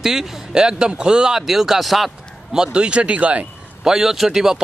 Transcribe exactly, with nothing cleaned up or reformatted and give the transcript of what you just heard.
एकदम खुल्ला दिलका साथ म दुईचोटि गएँ। पहिलोचोटिमा।